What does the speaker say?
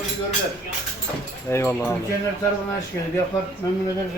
Görürler. Eyvallah abi. Türkiye'nin her tarafına aşk gelir. Yapar, memnun eder.